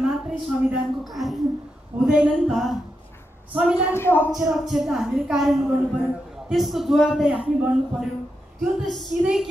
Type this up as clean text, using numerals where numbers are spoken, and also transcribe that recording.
मात्रै संविधानको कार्यान्वयन हुँदैन नि त। संविधानको अक्षर अक्षर त हामीले कार्यान्वयन गर्नु पर्यो, त्यसको जवाबदेही हामी बन्नु पर्यो। त्यो त सिधै।